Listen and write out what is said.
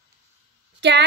Can.